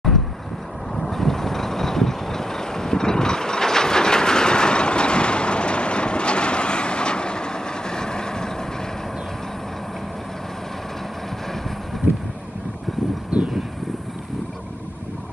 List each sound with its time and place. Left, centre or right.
0.9 s vehicle: centre
13.3 s vehicle: right